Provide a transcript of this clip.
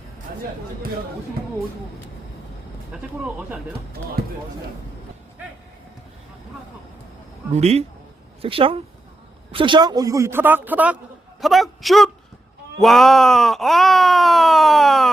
아니야, 55분 55분. 자책골은 어시 안 되나? 안 돼. 루리? 섹샹? 섹샹? 이거 이 타닥 타닥 타닥 슛! 와! 아!